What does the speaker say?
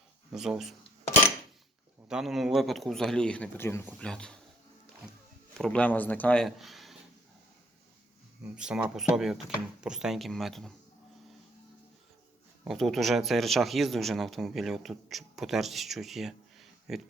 Зовсім. В даному випадку взагалі їх не потрібно купляти. Проблема зникає сама по собі таким простеньким методом. Отут уже цей рычаг їздив вже на автомобілі, отут потертість чуть є від.